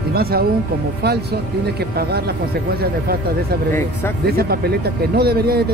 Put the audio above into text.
Y más aún, como falso, tienes que pagar las consecuencias nefastas de esa papeleta que no debería de